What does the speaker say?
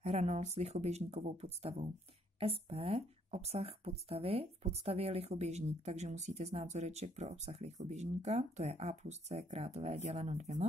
Hranol s lichoběžníkovou podstavou. SP, obsah podstavy, v podstavě je lichoběžník, takže musíte znát vzoreček pro obsah lichoběžníka, to je A plus C krát V děleno 2.